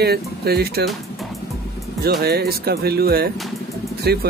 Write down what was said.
ये रजिस्टर जो है इसका वैल्यू है 3.